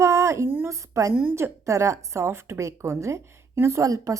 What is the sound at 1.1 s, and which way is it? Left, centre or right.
Speech, right.